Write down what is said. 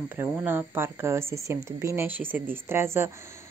Împreună, parcă se simt bine și se distrează.